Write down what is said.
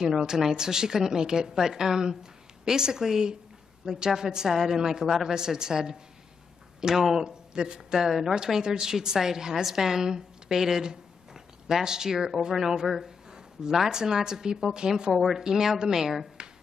Funeral tonight, so she couldn't make it. But basically, like Jeff had said, and like a lot of us had said, you know, the North 23rd Street site has been debated last year over and over. Lots and lots of people came forward, emailed the mayor.